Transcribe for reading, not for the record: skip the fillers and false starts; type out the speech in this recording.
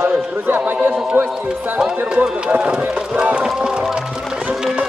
Друзья, поддержим гостей из Санкт-Петербурга, которые приехали.